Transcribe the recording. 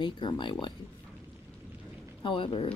Make her my wife. However,